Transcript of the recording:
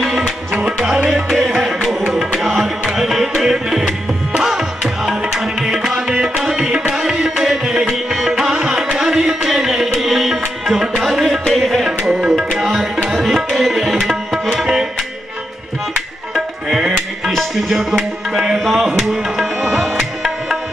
जो डरते हैं वो प्यार करते नहीं। हाँ, प्यार करने वाले कभी डरते नहीं। हाँ, डरते नहीं। जो डरते हैं वो प्यार करते नहीं। क्योंकि ऐन इश्क जदों पैदा होया।